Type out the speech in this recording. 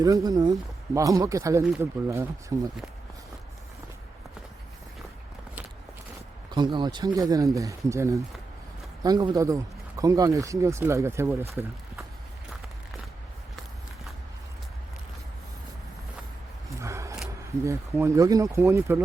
이런 거는 마음 먹게 달렸는지도 몰라요. 정말. 건강을 챙겨야 되는데 이제는 딴 거보다도 건강에 신경 쓸 나이가 돼버렸어요. 이제 공원, 여기는 공원이 별로.